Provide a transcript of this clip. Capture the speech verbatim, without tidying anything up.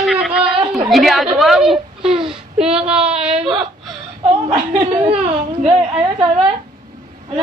Ginagawa mo. Kinakain. Okay. Hindi, ano sabi?